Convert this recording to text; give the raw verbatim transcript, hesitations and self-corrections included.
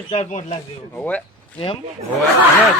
ચાર પાંચ લાખ જેવો. હોવે. એમ? હોવે.